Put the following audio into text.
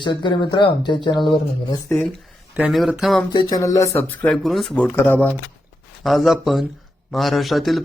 शेतकरी मित्र आमच्या चॅनलवर नवीन असतील त्यांनी प्रथम आमच्या चॅनलला सबस्क्राईब करून सपोर्ट करावा. आज आपण महाराष्ट्रातील.